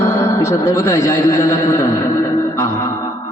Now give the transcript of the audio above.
কোথায় জাহিদুল দাদা, কোথায়? আহ।